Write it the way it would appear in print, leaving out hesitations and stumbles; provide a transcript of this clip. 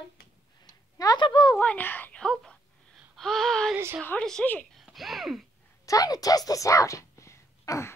Not the blue one. Nope. Ah, this is a hard decision. Time to test this out.